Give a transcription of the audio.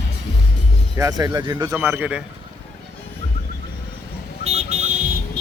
या साईडला झेंडूचं मार्केट आहे.